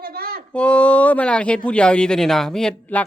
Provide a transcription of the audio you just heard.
โอ้ย มาลักเฮ็ดผู้เดียวอีหลีตัวนี้นะ มาเฮ็ดลัก